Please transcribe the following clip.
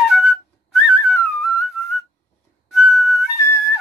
(no speech)